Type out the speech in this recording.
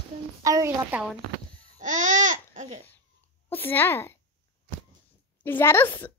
I already got that one. Okay. What's that? Is that a?